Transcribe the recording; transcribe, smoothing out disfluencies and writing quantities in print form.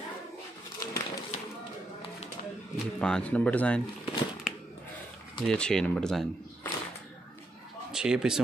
ये 5 number design, ये 6 number design, 6 पीसों।